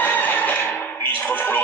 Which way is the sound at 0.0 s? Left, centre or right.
Left.